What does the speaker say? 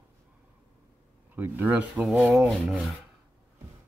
Click the rest of the wall on there.